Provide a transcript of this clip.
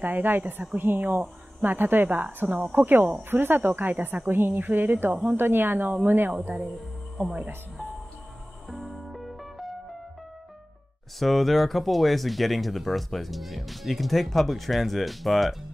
が描いた作品を、例えばその故郷、ふるさとを描いた作品に触れると、本当に胸を打たれる思いがします。 So there are a couple ways of getting to the Birthplace Museum. You can take public transit, but